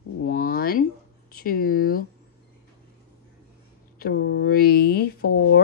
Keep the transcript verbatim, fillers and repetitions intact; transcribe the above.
One, two, three, four.